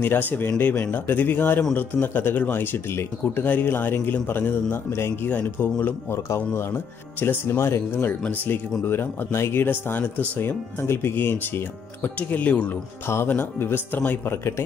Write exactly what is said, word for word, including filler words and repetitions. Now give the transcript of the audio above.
നിരാശ വേണ്ടേ വേണ്ട. രതിവികാരമുണർത്തുന്ന കഥകൾ വായിച്ചിട്ടില്ലേ? കൂട്ടുകാരികൾ ആരെങ്കിലും പറഞ്ഞു തന്ന ലൈംഗിക അനുഭവങ്ങളും ഓർക്കാവുന്നതാണ്. ചില സിനിമാ രംഗങ്ങൾ മനസ്സിലേക്ക് കൊണ്ടുവരാം. അത് നായികയുടെ സ്ഥാനത്ത് സ്വയം സങ്കല്പിക്കുകയും ചെയ്യാം. ഒറ്റയ്ക്കല്ലേ ഉള്ളൂ. ഭാവന വിവസ്ത്രമായി പറക്കട്ടെ.